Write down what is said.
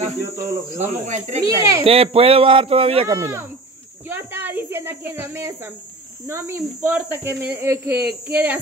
Vamos con el 3. Mire. ¿Te puedo bajar todavía, Camila? Yo estaba diciendo aquí en la mesa, no me importa que quede.